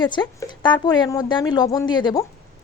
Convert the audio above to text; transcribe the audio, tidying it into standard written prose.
গেছে। তারপর এর মধ্যে আমি লবণ দিয়ে দেব।